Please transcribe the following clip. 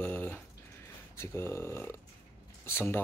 这个声道。